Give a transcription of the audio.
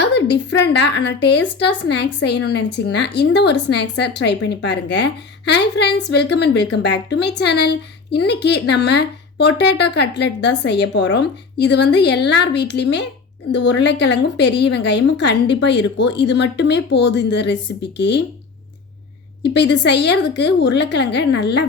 அதாவது டிஃப்ரெண்ட்டாக ஆனால் டேஸ்ட்டாக ஸ்நாக்ஸ் செய்யணும்னு நினச்சிங்கன்னா இந்த ஒரு ஸ்நாக்ஸை ட்ரை பண்ணி பாருங்கள். Hi friends, welcome and welcome back to my channel. இன்றைக்கி நம்ம பொட்டேட்டோ கட்லெட் தான் செய்ய போகிறோம். இது வந்து எல்லார் வீட்லேயுமே இந்த உருளைக்கிழங்கும் பெரிய வெங்காயமும் கண்டிப்பாக இருக்கும். இது மட்டுமே போதும் இந்த ரெசிபிக்கு. இப்போ இது செய்யறதுக்கு உருளைக்கிழங்கை நல்லா